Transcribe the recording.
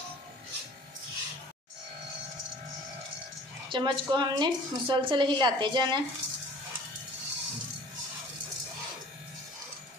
चम्मच को हमने मुसलसल हिलाते जाना है।